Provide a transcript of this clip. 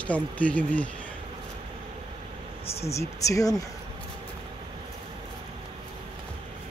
Stammt irgendwie aus den 70ern.